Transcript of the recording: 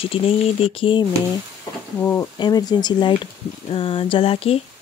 नहीं है। देखिए मैं वो इमरजेंसी लाइट जला के।